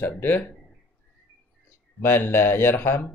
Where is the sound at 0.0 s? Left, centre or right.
Left.